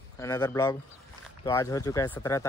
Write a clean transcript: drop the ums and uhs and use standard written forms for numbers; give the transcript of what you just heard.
Another blog. तो आज हो चुका है 17।